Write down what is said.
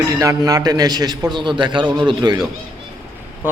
না টেনে শেষ পর্যন্ত দেখার অনুরোধ রইল।